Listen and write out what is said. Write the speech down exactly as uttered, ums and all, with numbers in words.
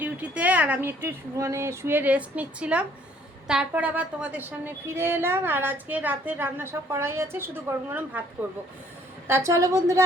ডিউটিতে, আর আমি একটু মানে শুয়ে রেস্ট নিচ্ছিলাম, তারপর আবার তোমাদের সামনে ফিরে এলাম। আর আজকে রাতে রান্না সব করাই আছে, শুধু গরম গরম ভাত করব। তা চলো বন্ধুরা।